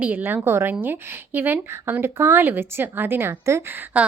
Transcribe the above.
എല്ലാം കുറഞ്ഞ് ഇവൻ അവന്റെ കാല് വെച്ച് അതിനകത്ത്.